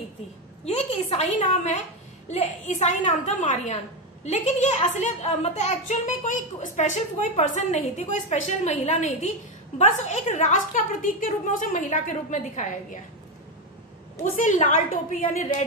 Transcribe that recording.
थी। ये एक ईसाई नाम है, ईसाई नाम था मारियान, लेकिन ये असली मतलब एक्चुअल में कोई स्पेशल कोई पर्सन नहीं थी, कोई स्पेशल महिला नहीं थी, बस एक राष्ट्र का प्रतीक के रूप में उसे महिला के रूप में दिखाया गया। उसे लाल टोपी यानी रेड।